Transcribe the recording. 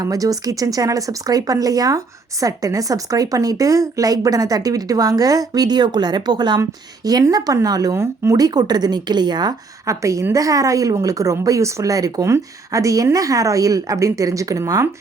நம்ம Jose kitchen சேனலை subscribe பண்ணலையா? சட்டுன்னு சப்ஸ்கிரைப் பண்ணிவிட்டு லைக் பட்டனை தட்டி விட்டுட்டு வாங்க, வீடியோக்குள்ளார போகலாம். என்ன பண்ணாலும் முடி கொட்டுறது நிற்கலையா? அப்போ இந்த ஹேர் ஆயில் உங்களுக்கு ரொம்ப யூஸ்ஃபுல்லாக இருக்கும். அது என்ன ஹேர் ஆயில் அப்படின்னு தெரிஞ்சுக்கணுமா?